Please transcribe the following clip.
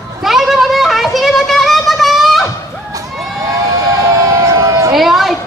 最後まで走り抜けられるのか。